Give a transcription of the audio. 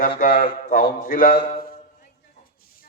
এখানকার কাউন্সিলর।